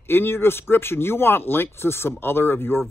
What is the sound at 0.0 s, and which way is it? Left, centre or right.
Speech, left.